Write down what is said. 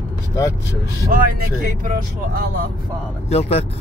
Šta će više? Aj, nek je i prošlo, Allah hvala. Jel tako?